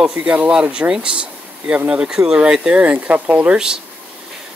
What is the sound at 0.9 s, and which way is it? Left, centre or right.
Speech, centre.